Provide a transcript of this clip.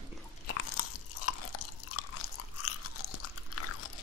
(no speech)